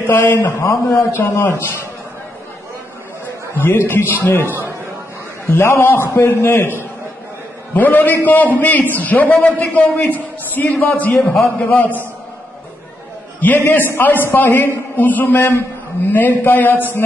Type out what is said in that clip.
Հանրաճանաչ երգիչներ, լավ ախպերներ, բոլորի կողմից, ժողովրդի կողմից սիրված եւ հարգված։ Եվ ես այս պահին ուզում եմ ներկայացնել։